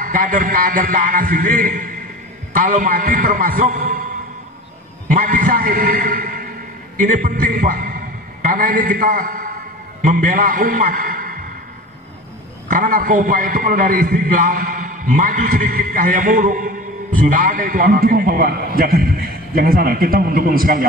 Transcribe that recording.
Kader-kader Ganas ini kalau mati termasuk mati syahid. Ini penting Pak, karena ini kita membela umat. Karena narkoba itu kalau dari Istiqlal maju sedikit ke Hayam Wuruk sudah ada itu orang. Mendukung Bapak, jangan salah, kita mendukung sekali.